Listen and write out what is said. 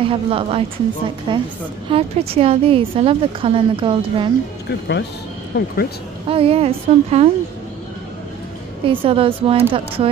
They have a lot of items like this. How pretty are these? I love the colour and the gold rim. It's a good price. £1. Oh yeah, it's £1. These are those wind-up toys.